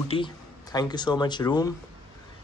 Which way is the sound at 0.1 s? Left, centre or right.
Centre.